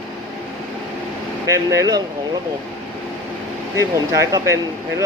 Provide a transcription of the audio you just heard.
เป็นในเรื่องของระบบ ที่ผมใช้ก็เป็นในเรื่อง